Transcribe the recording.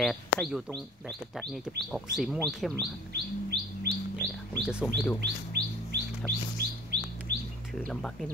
ดถ้าอยู่ตรงแดดจัดๆนี่จะออกสีม่วงเข้มครับ เดี๋ยวผมจะซูมให้ดู ครับ ถือลำบากนิด